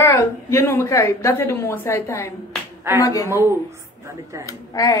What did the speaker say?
Girl, you know me carry. That is the most of the time. Come again. Most of the time. Alright.